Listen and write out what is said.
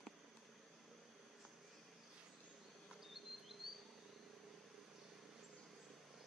(no speech)